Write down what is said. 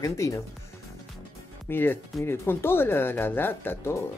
Argentinos. Mire, mire, con toda la data, todo.